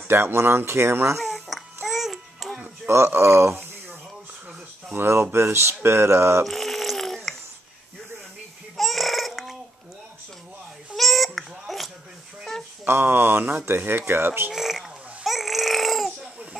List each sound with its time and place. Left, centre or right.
0.1 s speech: right
1.1 s a sound: centre
1.9 s music: centre
2.9 s speech: right
4.9 s speech: right
6.4 s a sound: centre
8.7 s baby cry: centre
11.0 s a sound: centre
12.8 s speech: right
14.5 s babbling: centre